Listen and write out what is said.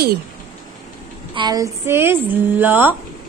L says L.